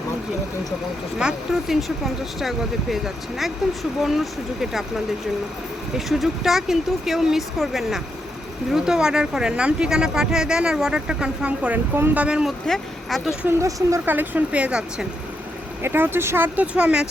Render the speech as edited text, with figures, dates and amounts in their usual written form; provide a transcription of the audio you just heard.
মাত্র 350 টাকা গজে পেয়ে যাচ্ছেন। একদম সুবর্ণ সুযোগ এটা আপনাদের জন্য। এই সুযোগটা কিন্তু কেউ মিস করবেন না। দ্রুত অর্ডার করেন, নাম ঠিকানা পাঠিয়ে দেন আর অর্ডারটা কনফার্ম করেন। কম দামের মধ্যে এত সুন্দর সুন্দর কালেকশন পেয়ে যাচ্ছেন। এটা হচ্ছে সার্থ ছোঁয়া ম্যাচিং।